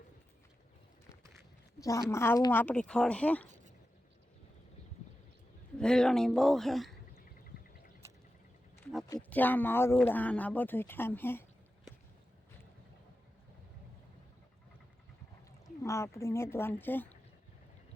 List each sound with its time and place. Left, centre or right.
1.8 s speech: centre
5.7 s speech: centre
9.1 s speech: centre
15.6 s speech: centre